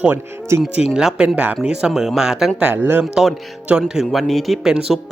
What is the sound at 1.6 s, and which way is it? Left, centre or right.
Speech, centre.